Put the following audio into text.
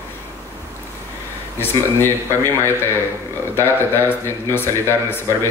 Помимо этой даты, да, Дню солидарности борьбе.